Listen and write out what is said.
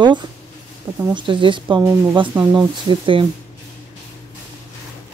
Потому что здесь, по-моему, в основном цветы.